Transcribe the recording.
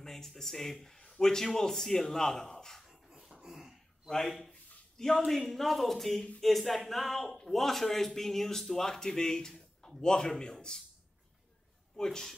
Remains the same, which you will see a lot of, right? The only novelty is that now water is being used to activate watermills, which